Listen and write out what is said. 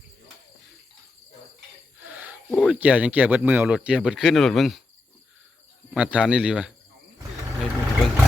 โอ้ยแก่ยังแก่เบิดมือเอารถแก่เบิดขึ้นเอารถมึง มาตรฐานนี่หลีวะ ให้ดูเบิ่ง